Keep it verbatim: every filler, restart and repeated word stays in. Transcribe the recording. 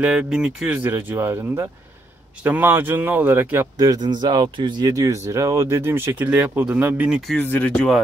bin iki yüz lira civarında. İşte macunlu olarak yaptırdığınızda altı yüz yedi yüz lira. O dediğim şekilde yapıldığında bin iki yüz lira civarında.